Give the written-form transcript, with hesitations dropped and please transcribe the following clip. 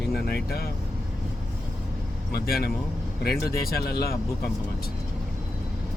నిన్న నైట్ మధ్యాహ్నము రెండు దేశాలల్లో భూకంపం వచ్చింది.